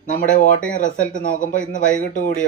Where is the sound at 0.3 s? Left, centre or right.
Left.